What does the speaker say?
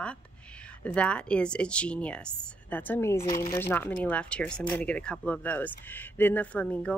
That is a genius. That's amazing. There's not many left here, so I'm going to get a couple of those. Then the flamingo.